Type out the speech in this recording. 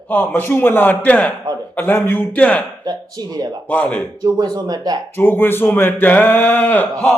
ဟာမရှုမလာတက် ဟုတ်တယ် အလံမြူတက် တက်ရှိသေးတယ်ဗျ။ ဘာလဲ။ ကျိုးကွင်းစွန်းမဲ့တက်။ ကြိုးကွင်းစွန်းမဲ့တက်ဟာ။